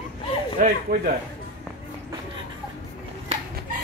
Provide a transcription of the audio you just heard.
এই কই যায়?